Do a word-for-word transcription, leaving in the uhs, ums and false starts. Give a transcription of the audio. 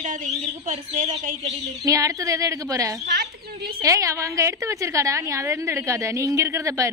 இங்க இருக்கு பாரு, ஸ்வேதா கை கடியில இருக்கு. நீ அடுத்தது எதை எடுக்க போற? ஏய், அவ அங்க எடுத்து வச்சிருக்காடா, நீ அதை இருந்து எடுக்காத, நீ இங்க இருக்கிறத பாரு.